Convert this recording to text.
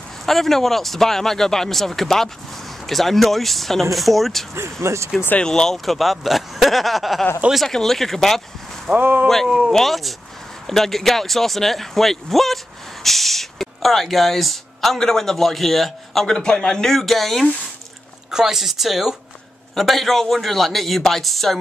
I never know what else to buy. I might go buy myself a kebab, because I'm nice and I'm forward. Unless you can say lol kebab then. At least I can lick a kebab. Oh. Wait, what? And I get garlic sauce in it. Wait, what? Shh. Alright guys, I'm going to end the vlog here. I'm going to play my new game, Crysis 2. And I bet you're all wondering, like, Nick, you buy so